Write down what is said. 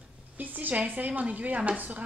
Ici, j'ai inséré mon aiguille en m'assurant